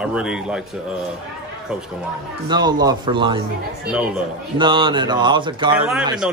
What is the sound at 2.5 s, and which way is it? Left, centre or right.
Speech, centre.